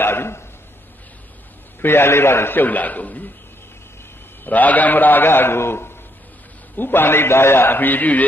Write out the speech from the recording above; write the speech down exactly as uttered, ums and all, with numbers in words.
လာပြီ ထွေရလေးပါးရှုပ်လာကုန်ပြီ။ ရာဂံရာဂကို ဥပနိဿာယအမိပြု